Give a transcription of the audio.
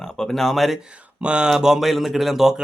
അപ്പോൾ പിന്നെ അവന്മാർ ബോംബെയിൽ നിന്ന് കിടിലം തോക്ക്.